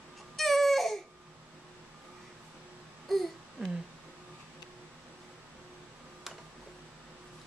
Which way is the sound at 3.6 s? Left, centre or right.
Right.